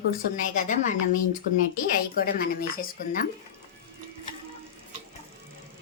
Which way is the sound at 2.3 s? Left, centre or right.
Left.